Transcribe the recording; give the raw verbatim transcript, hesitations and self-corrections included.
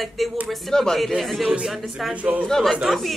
Like they will reciprocate it and they will be understanding. It's not about Like don't be.